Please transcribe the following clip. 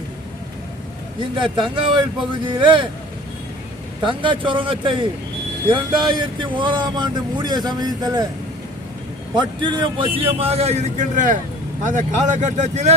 இந்த தங்கவயல் பகுதியிலே தங்க சுரங்கத்தை 2001ஆம் ஆண்டு மூடிய சமயத்தில் பட்டினியும் பசியமாக இருக்கின்ற அந்த காலகட்டத்தில்.